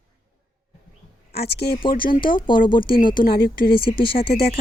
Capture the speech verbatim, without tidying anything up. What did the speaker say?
আজকে এ পর্যন্ত, পরবর্তী নতুন আরেকটি রেসিপির সাথে দেখা।